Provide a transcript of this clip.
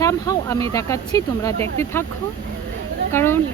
Somehow আমি দেখাচ্ছি, তোমরা দেখতে থাকো, কারণ।